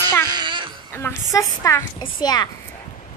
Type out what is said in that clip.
Emang sestah sia.